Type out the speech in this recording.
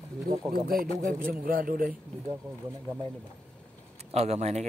Dugay, dugay po siya mo grado day. Duda ko gamay ni ba? Oh, gamay ni.